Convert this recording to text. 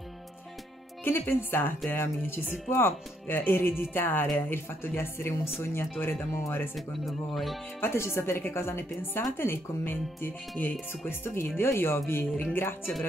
Che ne pensate, amici? Si può ereditare il fatto di essere un sognatore d'amore, secondo voi? Fateci sapere che cosa ne pensate nei commenti su questo video. Io vi ringrazio per